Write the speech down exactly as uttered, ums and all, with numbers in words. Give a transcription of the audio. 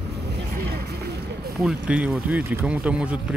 Пульты, вот видите, кому-то может